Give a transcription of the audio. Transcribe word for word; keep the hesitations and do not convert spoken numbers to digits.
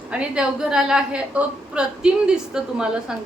आणि देवघराला हे अप्रतिम दिसतं तुम्हाला सांगते.